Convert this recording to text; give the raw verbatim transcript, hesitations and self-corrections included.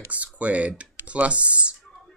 Squared plus.